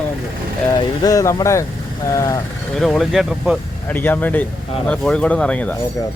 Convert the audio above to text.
ഇത് നമ്മുടെ ഒരു all India trip അടിക്കാൻ വേണ്ടി ഞങ്ങൾ കോഴിക്കോട് നിന്ന് ഇറങ്ങിയതാ.